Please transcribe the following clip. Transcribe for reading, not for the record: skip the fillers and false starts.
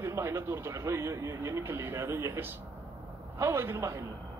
Idinma hayno Duurdiciro iyo ninka la yidhaahdo iyo Xirsi, hawa idinma hayno.